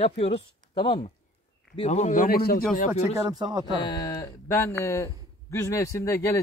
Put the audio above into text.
Yapıyoruz. Tamam mı? Bir bunu örnek Tamam, ben bunun videosunu da çalışma yapıyoruz. çekerim sana atarım. Ben güz mevsiminde geleceğim.